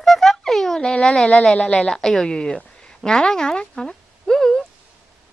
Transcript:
哎呦，来了来了来了来了！哎呦呦呦，来了来了来了，嗯。